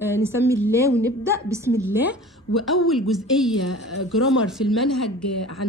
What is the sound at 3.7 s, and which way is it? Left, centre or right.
Speech, left.